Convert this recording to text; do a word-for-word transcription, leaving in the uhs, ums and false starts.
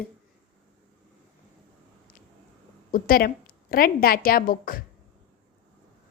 ഉത്തരം red data book.